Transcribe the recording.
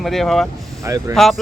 मध्ये भावा. हा.